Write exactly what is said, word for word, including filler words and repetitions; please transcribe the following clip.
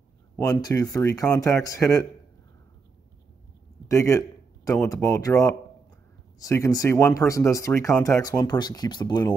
One, two, three contacts, hit it, dig it, don't let the ball drop. So you can see one person does three contacts, one person keeps the balloon alive.